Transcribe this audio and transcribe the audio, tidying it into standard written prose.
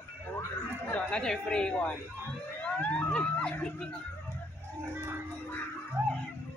So, na siya free kuan.